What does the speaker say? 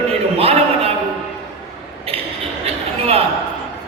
ನೀನು ಮಾನವನಾಗು ಅನ್ನುವ.